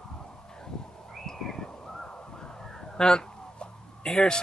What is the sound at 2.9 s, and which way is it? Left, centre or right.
Fowl, centre.